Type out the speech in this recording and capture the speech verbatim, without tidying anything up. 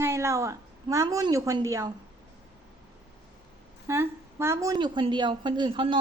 ไงเราอะว้าวุ่นอยู่คนเดียว ฮะว้าวุ่นอยู่คนเดียว คนอื่นเขานอน